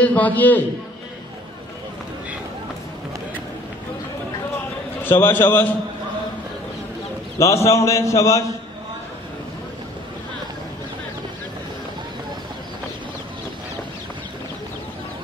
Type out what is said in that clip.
भागिए। शाबाश शाबाश, last round है, शाबाश।